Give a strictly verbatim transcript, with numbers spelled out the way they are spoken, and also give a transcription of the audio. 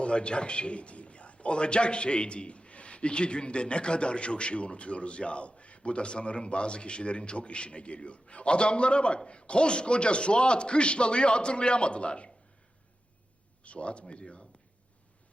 Olacak şey değil yani. Olacak şey değil. İki günde ne kadar çok şey unutuyoruz ya. Bu da sanırım bazı kişilerin çok işine geliyor. Adamlara bak. Koskoca Suat Kışlalı'yı hatırlayamadılar. Suat mıydı ya?